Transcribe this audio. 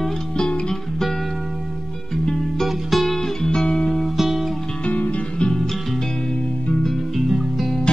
(no speech)